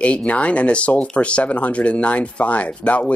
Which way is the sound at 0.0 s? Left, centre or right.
Left.